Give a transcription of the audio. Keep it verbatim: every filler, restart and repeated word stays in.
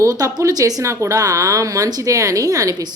తప్పులు చేసినా కూడా మంచిదే అని అనిపిస్తుంది.